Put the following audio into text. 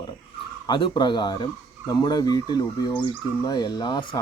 അത് പ്രകാരം നമ്മുടെ വീട്ടിൽ ഉപയോഗിക്കുന്ന എല്ലാ